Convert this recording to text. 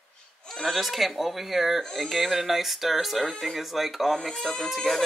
And I just came over here and gave it a nice stir so everything is like all mixed up and together.